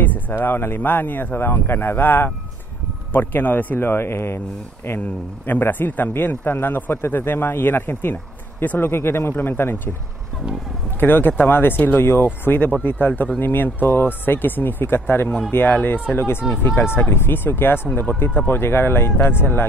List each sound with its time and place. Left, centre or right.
0.0 s a man's voice: left
5.0 s a man's voice: left
11.0 s a man's voice: left
12.0 s speech: left
12.4 s a man's voice: left